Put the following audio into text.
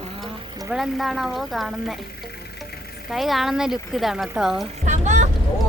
ഇവളെന്താണാവോ കാണുന്നേ? സ്കൈ കാണുന്ന ലുക്ക് ഇതാണ് കേട്ടോ.